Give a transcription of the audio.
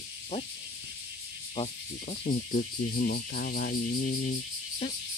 ゴシゴシゴシ肉球もかわいいミミちゃん。